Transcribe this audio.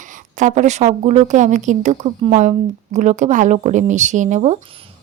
তারপরে সবগুলোকে আমি কিন্তু খুব ময়মগুলোকে ভালো করে মিশিয়ে নেব।